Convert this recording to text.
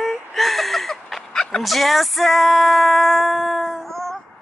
Joseph.